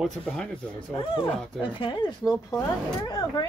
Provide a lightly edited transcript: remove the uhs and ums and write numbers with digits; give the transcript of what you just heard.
What's up behind it though? It's all pull out there. Okay, there's a little pull out here. Oh, very